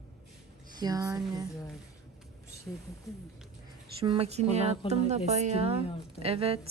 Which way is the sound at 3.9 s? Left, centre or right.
Centre.